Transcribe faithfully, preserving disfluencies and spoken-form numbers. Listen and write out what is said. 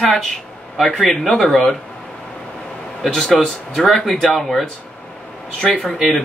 Attach, I create another road that just goes directly downwards, straight from A to